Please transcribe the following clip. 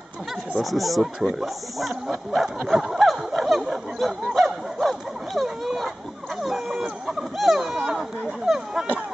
Das ist Surprise.